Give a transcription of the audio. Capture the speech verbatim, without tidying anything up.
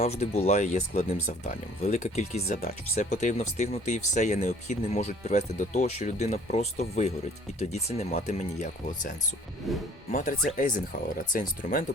Завжди була і є складним завданням. Велика кількість задач, все потрібно встигнути і все є необхідне можуть привести до того, що людина просто вигорить, і тоді це не матиме ніякого сенсу. Матриця Ейзенхауера – це інструмент.